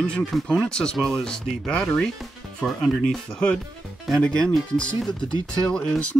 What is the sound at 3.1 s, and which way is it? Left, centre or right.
Speech, centre.